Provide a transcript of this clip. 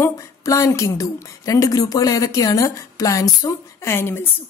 Plant കിങ്ഡവും. രണ്ട് ഗ്രൂപ്പുകൾ ഏതൊക്കെയാണ്? പ്ലാന്റ്സും ആനിമൽസും.